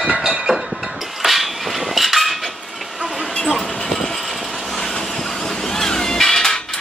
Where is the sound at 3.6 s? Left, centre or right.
Centre.